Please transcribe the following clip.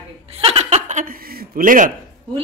भूलेगा।